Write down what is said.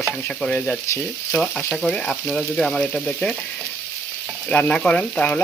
প্রশংসা করে যাচ্ছি। সো আশা করি আপনারা যদি আমার এটা দেখে রান্না করেন তাহলে।